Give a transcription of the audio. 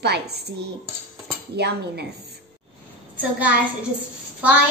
Spicy yumminess. So guys, it is